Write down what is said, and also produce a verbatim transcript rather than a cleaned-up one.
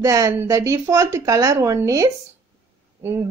Then the default color one is